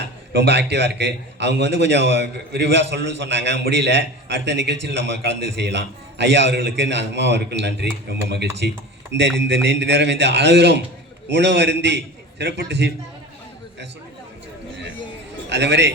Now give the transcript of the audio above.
ரொம்ப ஆக்டிவாக இருக்குது. அவங்க வந்து கொஞ்சம் விரிவாக சொல்லணும்னு சொன்னாங்க, முடியல. அடுத்த நிகழ்ச்சியில் நம்ம கலந்து செய்யலாம். ஐயா அவர்களுக்கு, நான் அம்மா அவர்களுக்கு நன்றி, ரொம்ப மகிழ்ச்சி. இந்த இந்த நீண்ட நேரம் இந்த அனைவரும் உணவு அருந்தி சிறப்புட்டு அதே மாதிரி.